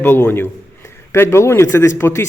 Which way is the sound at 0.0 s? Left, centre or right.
Left.